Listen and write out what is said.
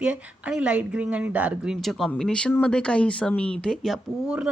आणि light green आणि dark ग्रीनच्या कॉम्बिनेशनमध्ये काहीसं मी इथे या पूर्ण.